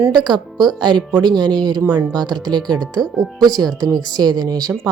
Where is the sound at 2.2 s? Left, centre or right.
Right.